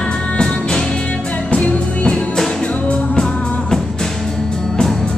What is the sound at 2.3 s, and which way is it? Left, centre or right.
Music, centre.